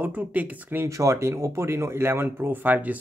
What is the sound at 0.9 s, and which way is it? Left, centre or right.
Speech, right.